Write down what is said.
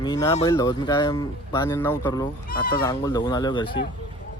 मी ना बैल धावत, मी काय पाण्यात ना उतरलो, आताच आंघोळ धावून आलो घरशी.